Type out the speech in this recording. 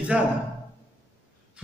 Paysanne.